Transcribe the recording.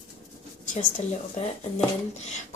Just a little bit, and then